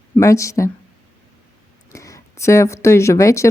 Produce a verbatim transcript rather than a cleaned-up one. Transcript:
Бачите? Це в той же вечір.